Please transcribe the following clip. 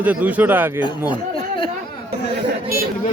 200 টাকা মন।